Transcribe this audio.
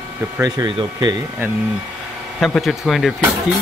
The pressure is okay, and temperature 250.